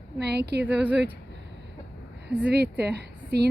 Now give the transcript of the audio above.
На якій завезуть звідти сіно.